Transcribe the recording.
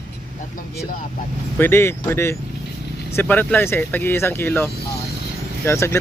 3 kilo, 4. Pwede, pwede. Separate lang, tagi 1 kilo. Oo. Yan, saglit.